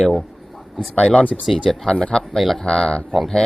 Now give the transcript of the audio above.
Inspiron 14 7000 นะครับ ในราคาของแท้